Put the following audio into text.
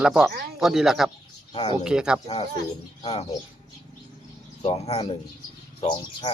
แล้วพอดีแล้วครับ โอเคครับ 50 56 251 25